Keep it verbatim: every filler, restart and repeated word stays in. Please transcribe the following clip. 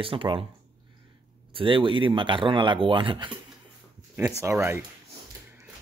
It's no problem. Today we're eating macarrón a la cubana. It's all right.